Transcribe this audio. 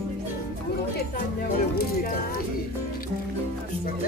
Puro che taglia unica.